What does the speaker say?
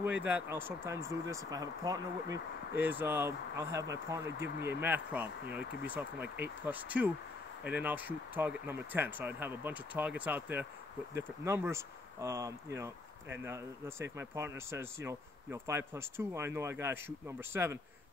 Way that I'll sometimes do this if I have a partner with me is I'll have my partner give me a math problem. You know, it could be something like 8 plus 2, and then I'll shoot target number 10. So I'd have a bunch of targets out there with different numbers, you know, and let's say if my partner says, you know, 5 plus 2, I know I gotta shoot number 7.